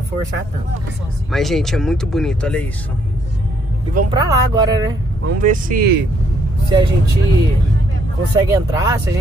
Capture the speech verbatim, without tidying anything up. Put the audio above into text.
Forçar tanto. Mas, gente, é muito bonito, olha isso. E vamos pra lá agora, né? Vamos ver se, se a gente consegue entrar, se a gente